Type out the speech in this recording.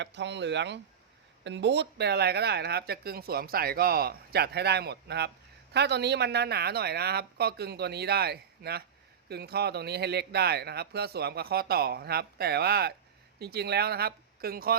ทองเหลือง เป็นบูทเป็นอะไรก็ได้นะครับ จะกึงสวมใส่ก็จัดให้ได้หมดนะครับ ถ้าตัวนี้มันหนาๆหน่อยนะครับ ก็กึงตัวนี้ได้นะกึงท่อตรงนี้ให้เล็กได้นะครับ เพื่อสวมกับข้อต่อนะครับ แต่ว่าจริงๆแล้วนะครับ กึงข้อ